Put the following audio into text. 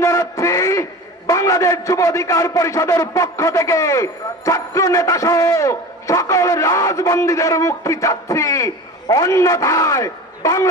জানাচ্ছি, বাংলাদেশ যুব অধিকার পরিষদের পক্ষ থেকে ছাত্র নেতা সহ সকল রাজবন্দীদের মুক্তি চাচ্ছি, অন্যথায়।